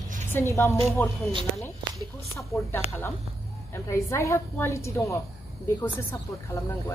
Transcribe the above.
सोरनिबा महरखौ नुनानै बेखौ सापर्ट दा खालाम, ओमफ्राय जायहा कुवालिटि दङ बेखौसो सापर्ट खालामनांगौ।